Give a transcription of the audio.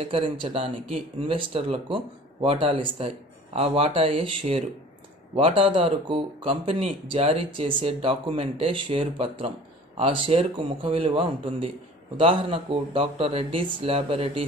సేకరించడానికి ఇన్వెస్టర్లకు వాటాలిస్తాయి. ఆ వాటాయే షేరు. వాటాదారుకు కంపెనీ జారీ చేసే డాక్యుమెంటే షేరు పత్రం. ఆ షేరుకు ముఖ విలువ ఉంటుంది. ఉదాహరణకు డాక్టర్ రెడ్డీస్ ల్యాబొరేటరీస్.